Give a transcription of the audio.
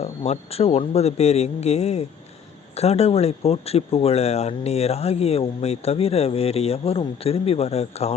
மற்ற 9 பேர் எங்கே? கடவுளை போற்றி புகழ அந்நியராகிய உம்மை தவிர வேறு எவரும் திரும்பி வர.